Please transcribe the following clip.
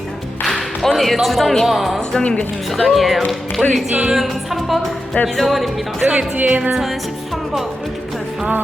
언니, 주장님. 주장님 계십니다. 주장이에요. 보이지? 저는 3번 네, 이정원입니다. 여기 뒤에는 저는 13번 골키퍼였어요. 아.